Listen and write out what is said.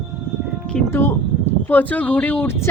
কিন্তু প্রচুর ঘুড়ি উঠছে।